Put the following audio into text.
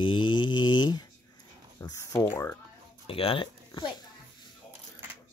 3, 4. You got it? Wait.